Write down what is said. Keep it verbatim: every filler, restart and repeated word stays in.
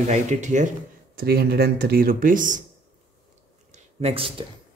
Write it here, three hundred and three rupees. Next.